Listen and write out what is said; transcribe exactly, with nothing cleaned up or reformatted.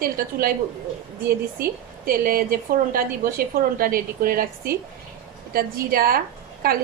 তেলটা চুলায় দিয়ে দিছি। তেলে যে ফোড়নটা দিব সেই ফোড়নটা রেডি করে রাখছি। এটা জিরা, কালি।